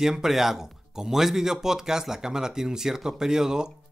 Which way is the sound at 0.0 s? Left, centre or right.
Centre.